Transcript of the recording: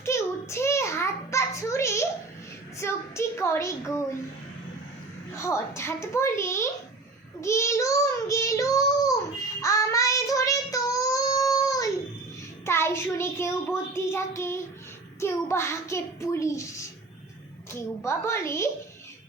উঠে হাত পা ছুড়ে চোখটি করে গোল। হঠাৎ বলে, গেলুম গেলুম, আমায় ধরে তোল। তাই শুনে কেউ বদ্যি ডাকে, কেউ বা হাঁকে পুলিশ, কেউ বা বলে।